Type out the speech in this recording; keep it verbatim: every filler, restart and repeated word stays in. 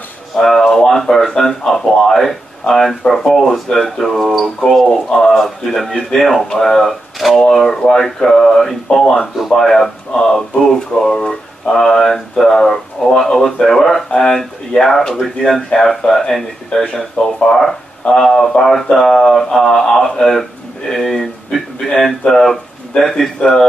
Uh, one person apply and propose uh, to go uh, to the museum uh, or like uh, in Poland to buy a, a book or and uh, whatever. And yeah, we didn't have uh, any situation so far. Uh, but uh, uh, uh, and uh, that is. Uh,